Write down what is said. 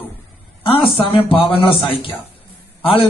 ആ സമയം പാവങ്ങളെ സഹായിക്കുക. ആളുകൾ.